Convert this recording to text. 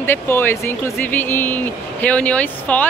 Depois, inclusive em reuniões fora.